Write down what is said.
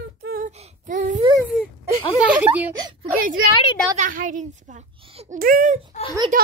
About you because we already know the hiding spot. We don't.